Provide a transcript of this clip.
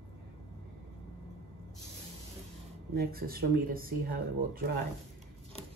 Next is for me to see how it will dry.